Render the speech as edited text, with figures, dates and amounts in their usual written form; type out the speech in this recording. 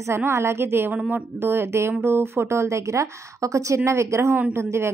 అలాగే దేవుడు ఫోటోల దగ్గర ఒక చిన్న విగ్రహం ఉంటుంది.